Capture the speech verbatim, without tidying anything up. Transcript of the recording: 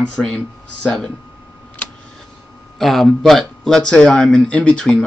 Frame seven. Um, but let's say I'm in in-between mode.